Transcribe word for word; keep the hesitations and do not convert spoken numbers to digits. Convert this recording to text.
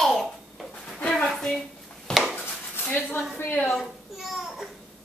Here, Huxie. Here's one for you. No.